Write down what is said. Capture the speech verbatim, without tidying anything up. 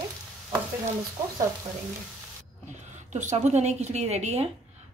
और फिर हम इसको सर्व करेंगे। तो साबूदाने की खिचड़ी रेडी है।